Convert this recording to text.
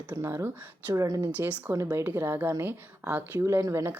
చూడండి, నేను చేసుకొని బయటికి రాగానే ఆ క్యూ లైన్ వెనక.